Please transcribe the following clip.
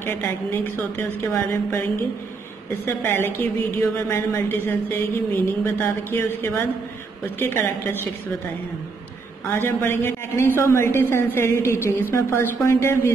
क्या टेक्निक्स होते हैं उसके बारे में पढ़ेंगे। इससे पहले की वीडियो में मैंने मल्टीसेंसरी की मीनिंग बता रखी है, उसके बाद उसके कैरेक्टरिस्टिक्स बताए हैं। आज हम पढ़ेंगे techniques of multisensory teaching. इसमें फर्स्ट पॉइंट है।